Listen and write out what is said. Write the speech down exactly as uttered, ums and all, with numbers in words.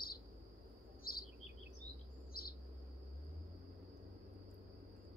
(no speech)